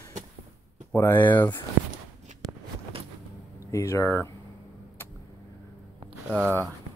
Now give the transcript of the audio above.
What I have, these are